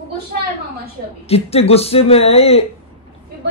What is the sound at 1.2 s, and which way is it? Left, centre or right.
Speech, centre.